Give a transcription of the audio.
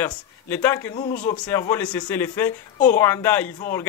Le temps que nous nous observons le cessez-le-feu, au Rwanda, ils vont